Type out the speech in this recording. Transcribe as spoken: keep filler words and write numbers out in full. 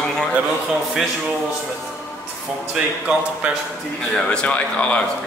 We hebben ook gewoon visuals met van twee kanten perspectief. Ja, we zijn wel echt all out.